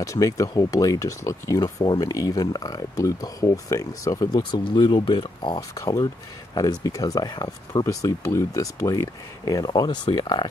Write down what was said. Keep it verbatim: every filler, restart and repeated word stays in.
To make the whole blade just look uniform and even, I blued the whole thing. So if it looks a little bit off colored, that is because I have purposely blued this blade, and honestly, I